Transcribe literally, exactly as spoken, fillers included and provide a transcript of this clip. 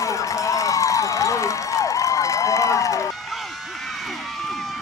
Pass complete. Crosby.